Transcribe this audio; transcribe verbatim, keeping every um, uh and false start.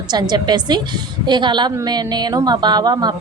అని చెప్పేసి ఇక అలా నేను, మా బావ, మా.